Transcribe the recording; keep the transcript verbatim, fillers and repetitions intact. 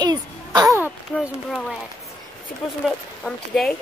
Is up, Bros and Broettes? Super and Bros. Um, today.